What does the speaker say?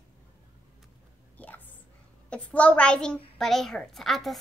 Yes. It's slow rising, but it hurts at the